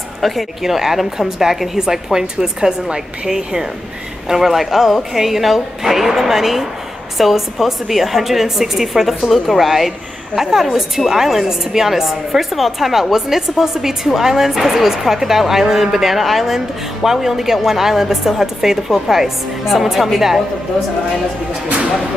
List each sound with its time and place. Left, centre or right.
0.2 s a woman's voice: centre